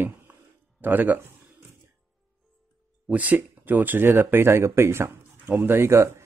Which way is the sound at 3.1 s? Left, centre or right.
Right.